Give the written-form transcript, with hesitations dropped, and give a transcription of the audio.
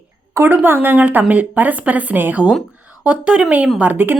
കുടുംബാംഗങ്ങൾ തമ്മിൽ പരസ്പര സ്നേഹവും ഒത്തൊരുമയും വർദ്ധിക്കുന്ന.